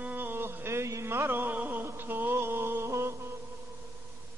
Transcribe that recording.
ای مرا تو.